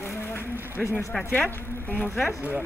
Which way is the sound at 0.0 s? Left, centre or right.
Left.